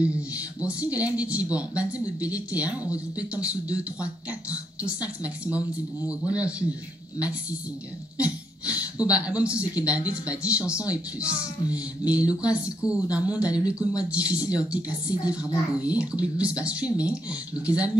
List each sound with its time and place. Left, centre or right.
0.0 s a man's voice: centre
8.2 s speech: centre